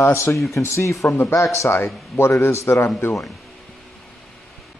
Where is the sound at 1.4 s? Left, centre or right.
Left.